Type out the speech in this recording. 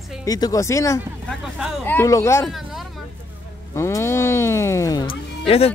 ¿Y tu cocina? Está acostado. ¿Tu lugar? ¿Y este es